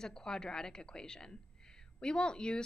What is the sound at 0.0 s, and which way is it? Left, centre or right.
A woman's voice, centre.